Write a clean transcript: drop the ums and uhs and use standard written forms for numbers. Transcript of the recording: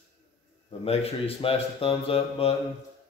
But make sure you smash the thumbs up button.